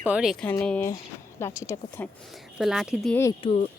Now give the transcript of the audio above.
পর এখানে লাঠিটা কোথায়, তো লাঠি দিয়ে একটু।